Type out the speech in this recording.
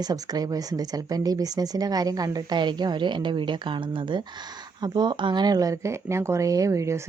Subscribers ഉണ്ട്. ചിലപ്പോൾ എന്റെ ഈ ബിസിനസ്സിന്റെ കാര്യം കണ്ടിട്ടായിരിക്കും അവർ എന്റെ വീഡിയോ കാണുന്നത്. അപ്പോൾ അങ്ങനെയുള്ളവർക്ക് ഞാൻ കുറേ വീഡിയോസ്.